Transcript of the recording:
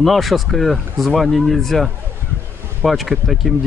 Монашеское звание нельзя пачкать таким.